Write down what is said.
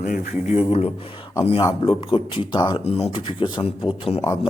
ভিডিওগুলো আমি আপলোড করছি তার নোটিফিকেশান প্রথম আপনার।